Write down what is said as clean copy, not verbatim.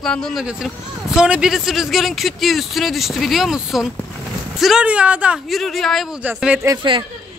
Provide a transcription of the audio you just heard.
Saklandığını da göstereyim. Sonra birisi rüzgarın küt diye üstüne düştü biliyor musun? Sıra Rüyada. Yürü, Rüyayı bulacağız. Evet Efe.